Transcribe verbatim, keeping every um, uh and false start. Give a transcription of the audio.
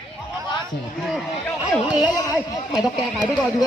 เสิร์ฟ เอ้าแล้วยังไงไม่ต้องแก้ไขไปก่อนอยู่